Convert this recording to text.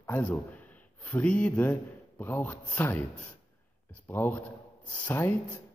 Also, Friede braucht Zeit. Es braucht Zeit.